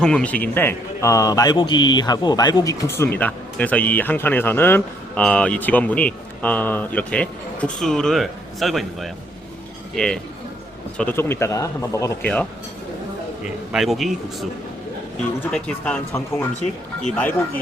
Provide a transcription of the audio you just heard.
음식인데 말고기하고 말고기 국수입니다. 그래서 이 한켠에서는 이 직원분이 이렇게 국수를 썰고 있는 거예요. 예, 저도 조금 이따가 한번 먹어볼게요. 예, 말고기 국수. 이 우즈베키스탄 전통 음식 이 말고기.